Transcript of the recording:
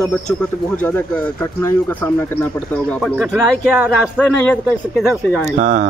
बच्चों का तो बहुत ज़्यादा कठिनाइयों का सामना करना पड़ता होगा आप लोगों को। कठिनाई क्या, रास्ते नहीं है तो कैसे किधर से जाएंगे। हाँ।